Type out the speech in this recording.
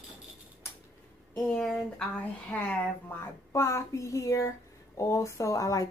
And I have my Boppy here. Also, I like